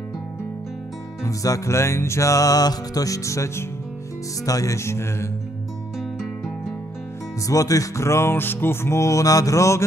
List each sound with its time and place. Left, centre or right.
1.2 s music: left
7.4 s music: left